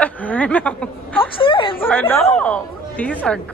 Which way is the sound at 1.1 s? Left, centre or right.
Left.